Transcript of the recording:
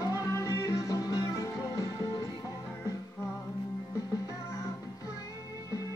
Breaking her heart. And I'm free.